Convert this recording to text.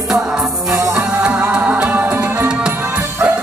ว่าเมื่อวาน